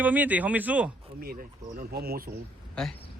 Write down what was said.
บ่มีติของมิตซู บ่มีเลยตัวนั้นหัวหมูสูง ไป